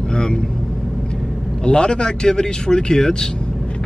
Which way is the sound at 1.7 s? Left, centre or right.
Left.